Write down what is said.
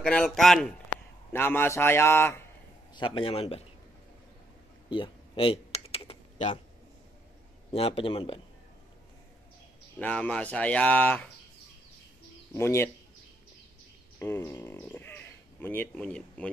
Perkenalkan, nama saya, sapa nyamana bâ'na? Iyâ, hei. Ya. Nyapa nyamana bâ'na? Nama saya Monyet. Monyet, monyet, monyet.